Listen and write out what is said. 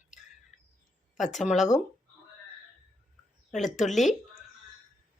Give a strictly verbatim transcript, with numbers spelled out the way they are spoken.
പച്ചമുളകും വെളുത്തുള്ളി.